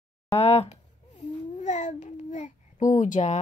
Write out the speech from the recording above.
पूजा।